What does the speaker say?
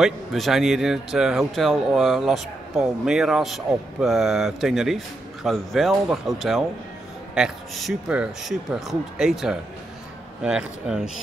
Hoi, we zijn hier in het hotel Las Palmeras op Tenerife. Geweldig hotel. Echt super, super goed eten. Echt een